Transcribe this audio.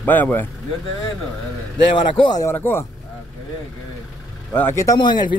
Vaya pues. ¿De dónde vino? De Baracoa, de Baracoa. Ah, qué bien, qué bien. Bueno, aquí estamos en el final.